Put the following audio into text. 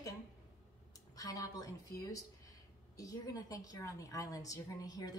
Pineapple infused. You're gonna think you're on the islands. You're gonna hear the